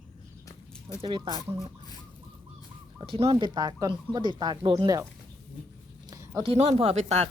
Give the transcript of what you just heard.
เราจะไปตาก เอาที่นอนไปตากก่อนบ่ได้ตากโดนแล้ว เอาที่นอนพอไปตาก